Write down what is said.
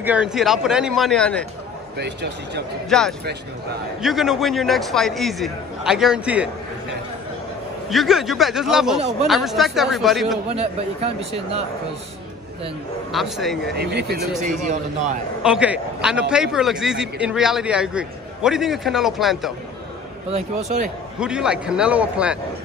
Guarantee it. I'll put any money on it. But it's Josh's job to be Josh, professional about it. You're going to win your next fight easy. I guarantee it. You're good. You're better. There's levels. I respect everybody. Sure, I'll win it, but you can't be saying that because then I'm saying it. Even if it looks easy on the night. Okay, on the paper it looks easy. In reality, I agree. What do you think of Canelo Plant, though? What do you think what, sorry? Who do you like, Canelo or Plant?